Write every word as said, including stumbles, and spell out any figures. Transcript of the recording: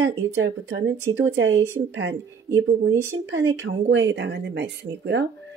일 절부터는 지도자의 심판, 이 부분이 심판의 경고에 해당하는 말씀이고요.